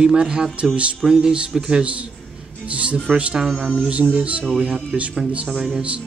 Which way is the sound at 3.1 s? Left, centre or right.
Right.